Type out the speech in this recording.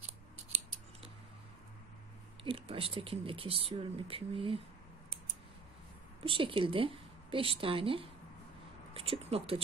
İlk baştakini de kesiyorum ipimi. Bu şekilde 5 tane küçük nokta.